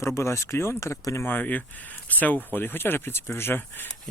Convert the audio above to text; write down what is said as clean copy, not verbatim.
Пробилась клейонка, так понимаю, і все уходить. Хоча ж, в принципі, вже.